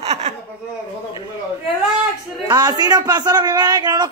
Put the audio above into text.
Relax, relax. Así nos pasó la primera vez que no nos